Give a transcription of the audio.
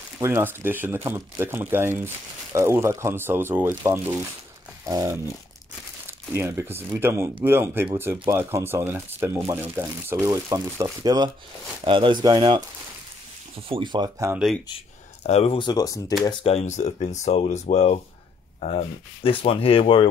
Really nice condition. They come with games. All of our consoles are always bundles. You know, because we don't want people to buy a console and then have to spend more money on games. So we always bundle stuff together. Those are going out for £45 each. We've also got some DS games that have been sold as well. This one here, Wario.